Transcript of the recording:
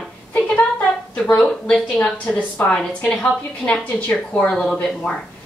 Think about that throat lifting up to the spine. It's going to help you connect into your core a little bit more.